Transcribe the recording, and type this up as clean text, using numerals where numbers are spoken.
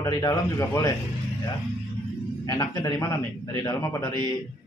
Dari dalam juga boleh ya. Enaknya dari mana nih? Dari dalam apa dari